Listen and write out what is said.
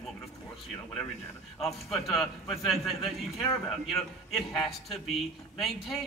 Woman, of course, you know, whatever your gender, but that you care about. You know, it has to be maintained.